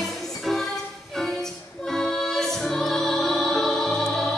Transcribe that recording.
But it was.